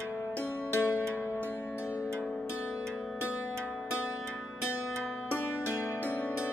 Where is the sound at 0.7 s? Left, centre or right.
Left.